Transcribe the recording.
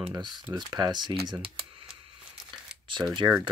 This past season. So Jared